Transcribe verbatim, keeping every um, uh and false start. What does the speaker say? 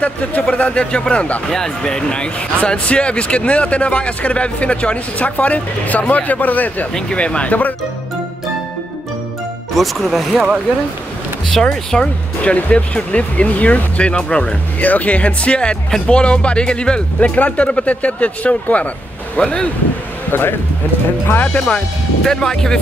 Yeah, it's very nice. Så han siger, at vi skal ned ad den her vej, og så skal det være, at vi finder Johnny. Så tak for det. Så Thank you very much. Burde sgu da være her, hva'? Gør det ikke? Sorry, sorry. Johnny Depp should live in here. Sí, no problem. Ja, okay, han siger, at han bor der åbenbart ikke alligevel. Okay. Han, han peger den vej. Den vej kan vi.